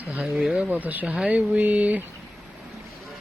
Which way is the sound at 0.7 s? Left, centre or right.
Right.